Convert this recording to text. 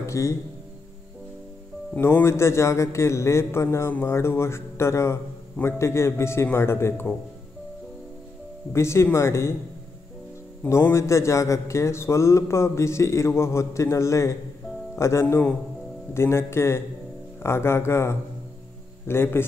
ಹಾಕಿ ನೋವಿದ್ದ ಜಾಗಕ್ಕೆ ಲೇಪನ ಮಾಡುವಷ್ಟರ ಮಟ್ಟಿಗೆ ಬಿಸಿ ಮಾಡಬೇಕು. ಬಿಸಿ ಮಾಡಿ ನೋವಿದ್ದ ಜಾಗಕ್ಕೆ ಸ್ವಲ್ಪ ಬಿಸಿ ಇರುವ ಹೊತ್ತಿನಲ್ಲೇ ಅದನ್ನು ದಿನಕ್ಕೆ ಆಗಾಗ ಲೇಪಿಸಿ.